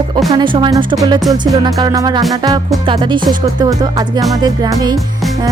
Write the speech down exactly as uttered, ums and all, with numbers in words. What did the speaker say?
ওখানে সময় নষ্ট করলে চলছিল না, কারণ আমার রান্নাটা খুব তাড়াতাড়ি শেষ করতে হতো। আজকে আমাদের গ্রামেই।